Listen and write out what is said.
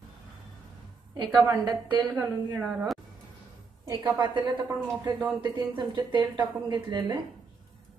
एका भांड्यात तेल घालून घेणार आहोत. एका पातेल्यात आपण मोठे 2 ते 3 चमचे तेल टाकून घेतलेले.